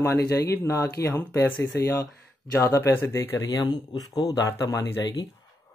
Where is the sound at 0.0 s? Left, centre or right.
Left.